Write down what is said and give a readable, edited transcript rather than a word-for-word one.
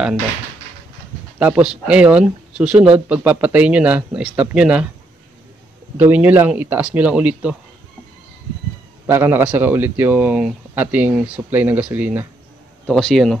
Andar. Tapos ngayon, susunod, pagpapatay nyo na, na-stop nyo na, gawin nyo lang, itaas nyo lang ulit to para nakasara ulit yung ating supply ng gasolina. Ito kasi yun, no?